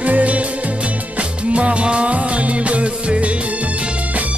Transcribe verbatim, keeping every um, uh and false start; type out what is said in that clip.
මහා නිවසේ.